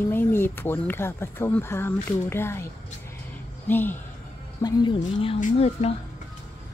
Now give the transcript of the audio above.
ไม่มีฝนค่ะป้าส้มพามาดูได้ นี่ มันอยู่ในเงามืดเนาะ